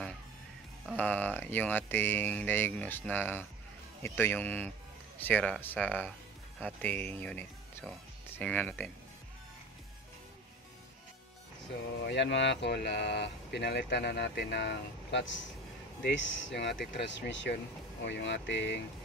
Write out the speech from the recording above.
Yung ating diagnose na ito yung sira sa ating unit. So tingnan natin. So ayan mga kol, pinalitan na natin ng clutch disc yung ating transmission o yung ating